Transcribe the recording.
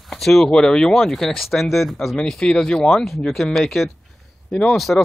to whatever you want. You can extend it as many feet as you want. You can make it, you know, instead of